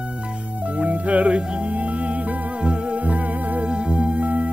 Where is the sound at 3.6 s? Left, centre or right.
Right.